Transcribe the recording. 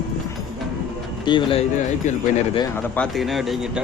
டிவியில் இது ஐபிஎல் போயின்னு இருக்குது, அதை பார்த்துக்கின்னு அப்படியே இங்கே.